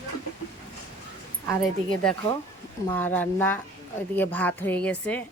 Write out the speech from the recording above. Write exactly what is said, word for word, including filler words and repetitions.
আর এদিকে দেখো মা রান্না, ওইদিকে ভাত হয়ে গেছে।